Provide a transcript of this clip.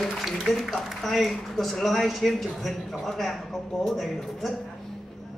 Chuyển đến tận tay, chúng tôi sẽ live stream chụp hình rõ ràng và công bố đầy đủ hết.